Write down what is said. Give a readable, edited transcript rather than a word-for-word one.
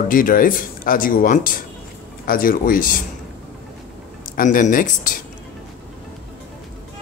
D drive as you want, as your wish, and then next.